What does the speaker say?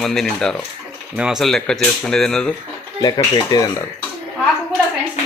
మంది తింటారు. మేము అసలు లెక్క చేసుకునేది ఉండదు, లెక్క పెట్టేది ఉండదు. ఆకు కూడా ఫ్రెండ్స్.